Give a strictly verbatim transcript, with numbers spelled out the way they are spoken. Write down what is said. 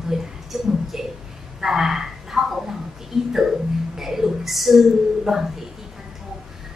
Tôi đã chúc mừng chị, và đó cũng là một cái ý tưởng để luật sư Đoàn Thị Thiên Thanh Thu.